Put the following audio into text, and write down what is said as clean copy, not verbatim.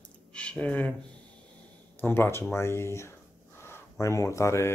Și îmi place mai mult, are.